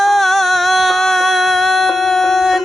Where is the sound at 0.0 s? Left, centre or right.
Centre.